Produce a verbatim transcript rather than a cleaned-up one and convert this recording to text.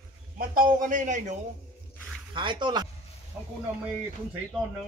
มันโตกันนี่ในหนู ขายต้นละของคุณมีคุณสีต้นหนึ่ง